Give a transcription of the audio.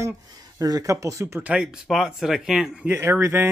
There's a couple super tight spots that I can't get everything.